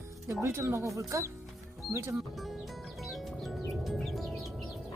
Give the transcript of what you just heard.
물 좀 먹어볼까? 물 좀.